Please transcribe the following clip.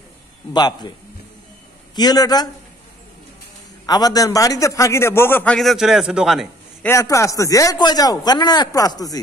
বাপরে, কি হলো এটা? আবার দেন বাড়িতে ফাঁকি দেয়, বউকে ফাঁকি দিয়ে চলে আসে দোকানে। এ একটু আসতেছি, এ কই যাও কেন? না একটু আসতেছি।